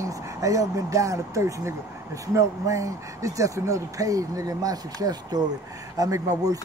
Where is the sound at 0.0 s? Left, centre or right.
Right.